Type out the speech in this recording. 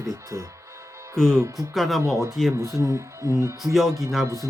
그 국가나 뭐 어디에 무슨 구역이나 무슨.